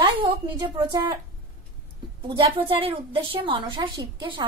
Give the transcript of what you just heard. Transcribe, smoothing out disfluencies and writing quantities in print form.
যাই হোক, নিজ পূজা প্রচারের উদ্দেশ্যে মনসা শিবকে